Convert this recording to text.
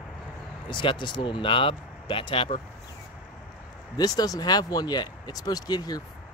It's got this little knob, bat tapper. This doesn't have one yet. It's supposed to get here.